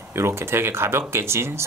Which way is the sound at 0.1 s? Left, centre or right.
Right.